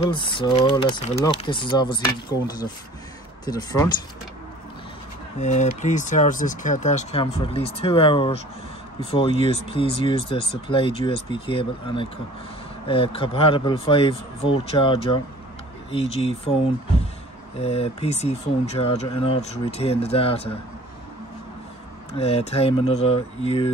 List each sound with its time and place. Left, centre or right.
0.1 s speech: centre
5.4 s speech: left
17.6 s speech: centre
22.1 s speech: centre